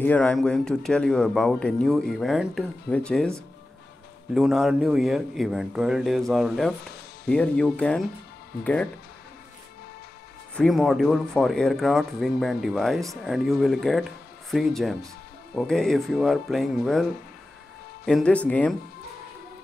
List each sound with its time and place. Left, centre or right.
0.0 s speech: centre
10.5 s speech: centre
18.0 s speech: centre